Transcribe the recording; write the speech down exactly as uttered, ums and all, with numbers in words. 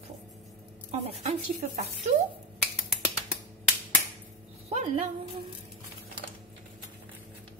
Faut en mettre un petit peu partout. Voilà.